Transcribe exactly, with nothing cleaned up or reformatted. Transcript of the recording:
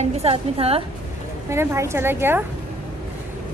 के साथ में था, मेरा भाई चला गया।